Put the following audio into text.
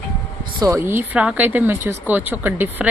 So ఈ frock అయితే మీరు చూసుకోవచ్చు, ఒక డిఫరెంట్.